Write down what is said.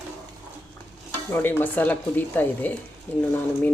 ನೋಡಿ, ಮಸಾಲ ಕುದೀತಾ ಇದೆ. ಇನ್ನು ನಾನು ಮೀನು.